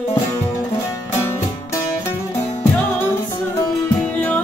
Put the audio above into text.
Yansın.